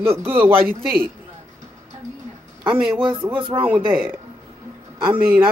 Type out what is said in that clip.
Look good while you thick. I mean, what's wrong with that? I mean, I